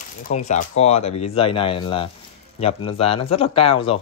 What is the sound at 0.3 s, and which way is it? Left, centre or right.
Speech, centre.